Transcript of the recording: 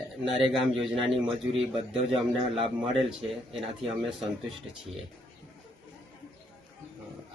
નરેગામ યોજનાની મજૂરી બધો જ અમને લાભ મળેલ છે, એનાથી અમે સંતુષ્ટ છીએ.